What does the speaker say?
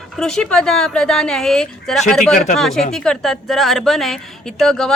कृषी प्रधान आहे जरा अर्बन. शेती करतात लोक, शेती करतात, जरा अर्बन आहे इथं.